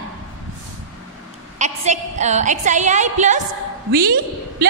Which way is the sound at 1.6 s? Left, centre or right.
Right.